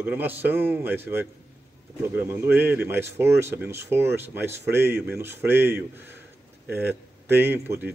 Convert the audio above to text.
Programação, aí você vai programando ele, mais força, menos força, mais freio, menos freio, tempo de